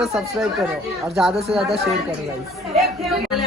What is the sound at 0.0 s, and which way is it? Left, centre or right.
Speech, centre.